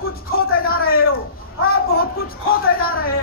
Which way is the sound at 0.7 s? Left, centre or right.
Left.